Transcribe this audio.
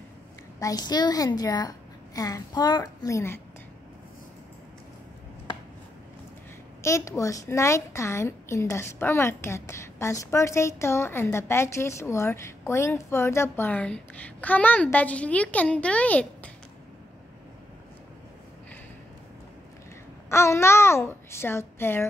By Sue Hendra and Paul Lynette. It was night time in the supermarket, but Potato and the veggies were going for the barn. Come on, veggies, you can do it! Oh no, shouted Pear.